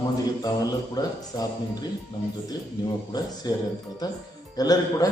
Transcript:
ನಮ್ಮೊಂದಿಗೆ ತಾವೆಲ್ಲರೂ ಕೂಡ ಸಾಥ್ ನೀಡ್ರಿ, ನಮ್ಮ ಜೊತೆ ನೀವು ಕೂಡ ಸೇರಿ ಅಂತ ಹೇಳ್ತಾ ಎಲ್ಲರಿಗೂ ಕೂಡ.